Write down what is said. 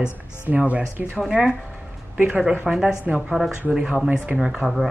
Snail Rescue Toner, because I find that snail products really help my skin recover.